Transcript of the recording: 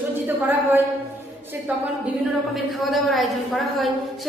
সজ্জিত করা হয়। সে তখন বিভিন্ন রকমের খাওয়া দাওয়ার আয়োজন করা হয়।